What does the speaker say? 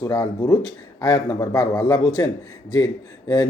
সূরা আল বুরুজ আয়াত নাম্বার 12। আল্লাহ বলছেন যে